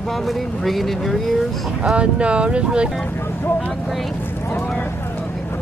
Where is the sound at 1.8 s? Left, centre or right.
Right.